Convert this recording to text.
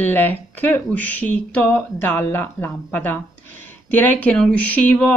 Lek uscito dalla lampada. Direi che non riuscivo